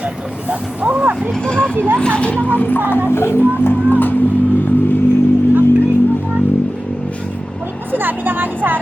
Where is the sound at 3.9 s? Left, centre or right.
Left.